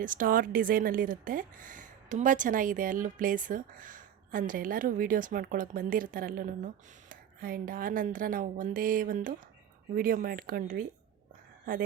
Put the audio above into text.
Star ಡಿಸೈನಲ್ಲಿರುತ್ತೆ. ತುಂಬ ಚೆನ್ನಾಗಿದೆ ಅಲ್ಲೂ ಪ್ಲೇಸು. ಅಂದರೆ ಎಲ್ಲರೂ ವೀಡಿಯೋಸ್ ಮಾಡ್ಕೊಳಕ್ಕೆ ಬಂದಿರ್ತಾರೆ ಅಲ್ಲೂ. ಆ್ಯಂಡ್ ಆ ನಂತರ ನಾವು ಒಂದೇ ಒಂದು ವೀಡಿಯೋ ಮಾಡ್ಕೊಂಡ್ವಿ. ಅದೇ.